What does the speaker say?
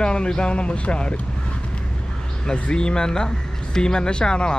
ഇതാണ് നമ്മുടെ ഷാഡ്, സീമാന്റെ ഷാഡാണ്.